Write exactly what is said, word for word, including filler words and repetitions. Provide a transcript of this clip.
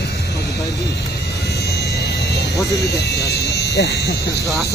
हजुर, बाहिर बजेटले। ए।